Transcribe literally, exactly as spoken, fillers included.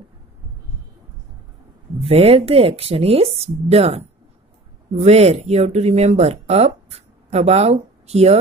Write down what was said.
Where the action is done. Where, you have to remember, up, above, here.